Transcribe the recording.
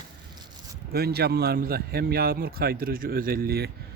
Ön camlarımıza hem yağmur kaydırıcı özelliği.